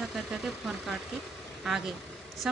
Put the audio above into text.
कर करके फोन काट के आ गे।